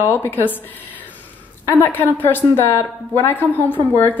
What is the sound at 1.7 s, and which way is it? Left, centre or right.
A woman's voice, left.